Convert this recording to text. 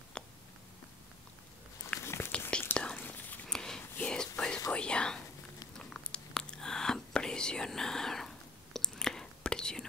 Un poquitito. Y después voy a presionar. Presiono,